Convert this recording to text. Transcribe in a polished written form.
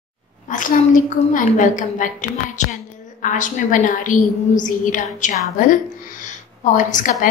अस्सलाम वालेकुम and welcome back to my channel. आज मैं बना रही हूँ ज़ीरा चावल और इसका।